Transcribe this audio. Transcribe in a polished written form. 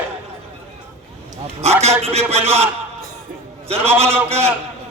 आकाश दुबे पैलवान, चल बाबा लवकर.